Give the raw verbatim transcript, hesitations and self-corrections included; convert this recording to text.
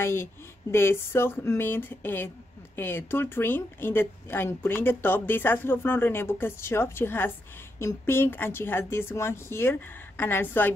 The soft mint uh, uh, tulle trim in the and put in the top. This also from Rene Bouquet shop. She has in pink and she has this one here, and also I